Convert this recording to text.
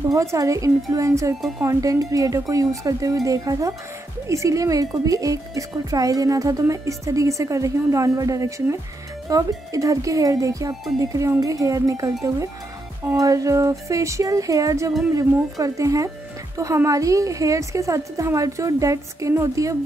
बहुत सारे इन्फ्लुएंसर को, कंटेंट क्रिएटर को यूज़ करते हुए देखा था, तो इसीलिए मेरे को भी एक इसको ट्राई देना था। तो मैं इस तरीके से कर रही हूँ डाउनवर्ड डायरेक्शन में। तो अब इधर के हेयर देखिए, आपको दिख रहे होंगे हेयर निकलते हुए। और फेशियल हेयर जब हम रिमूव करते हैं तो हमारी हेयर्स के साथ साथ हमारी जो डेड स्किन होती है।